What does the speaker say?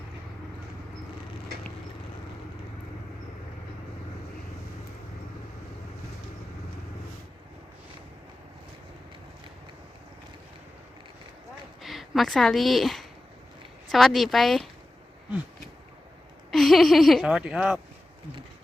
มักซาลี สวัสดีไป สวัสดีครับ.